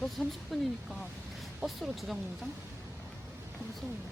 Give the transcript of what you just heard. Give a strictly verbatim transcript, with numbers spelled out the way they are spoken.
버스 삼십 분이니까 버스로 두 정거장? 무서워.